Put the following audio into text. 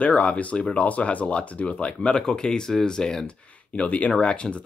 There, obviously, but it also has a lot to do with like medical cases and, you know, the interactions at